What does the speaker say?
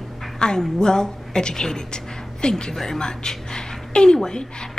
I am well educated. Thank you very much. Anyway,